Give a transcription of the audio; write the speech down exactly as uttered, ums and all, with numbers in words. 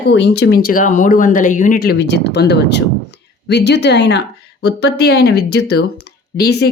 ఇంచుమించుగా మూడు వందల యూనిట్లు విద్యుత్ పొందవచ్చు. విద్యుత్ అయిన ఉత్పత్తి అయిన విద్యుత్ డీసీ.